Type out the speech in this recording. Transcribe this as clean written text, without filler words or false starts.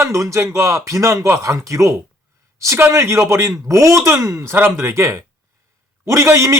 논쟁과 비난과 광기로 시간을 잃어버린 모든 사람들에게 우리가 이미